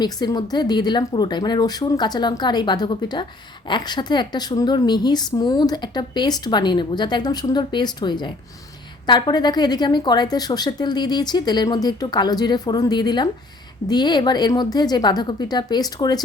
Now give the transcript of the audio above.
মিক্সির মধ্যে দিয়ে দিলাম পুরোটাই, মানে রসুন, কাঁচা লঙ্কা আর এই বাঁধাকপিটা একসাথে একটা সুন্দর মিহি স্মুথ একটা পেস্ট বানিয়ে নেবো, যাতে একদম সুন্দর পেস্ট হয়ে যায়। তারপরে দেখো এদিকে আমি কড়াইতে সর্ষের তেল দিয়ে দিয়েছি, তেলের মধ্যে একটু কালো জিরে ফোড়ন দিয়ে দিলাম। দিয়ে এবার এর মধ্যে যে বাঁধাকপিটা পেস্ট করেছি।